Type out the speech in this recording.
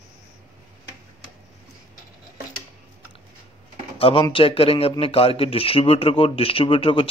अब हम चेक करेंगे अपने कार के डिस्ट्रीब्यूटर को। डिस्ट्रीब्यूटर को।